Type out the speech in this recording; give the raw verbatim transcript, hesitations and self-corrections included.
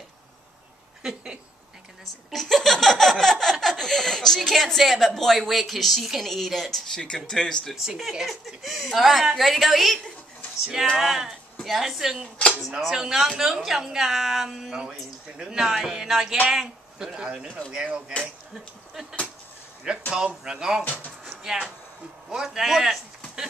I cannot say that. She can't say it, but boy, wait, because she can eat it. She can taste it. All right, you ready to go eat? Dạ. Yes. Sườn Sườn non. Sườn non nướng trong um, Nồi, nướng nồi nồi gang. Nướng ờ nướng nồi gang ok. Rất thơm, là ngon. Dạ. What? Đây.